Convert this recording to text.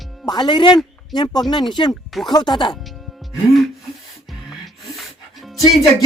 બાલઈ રે ને એને પગના નીચે ભૂખવતા હતા. ચી જગ્યા?